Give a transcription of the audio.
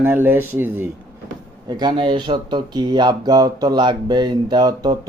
Lace easy. এখানে S অর্থ কি, আবগা অর্থ লাগবে, ইনতা অর্থ।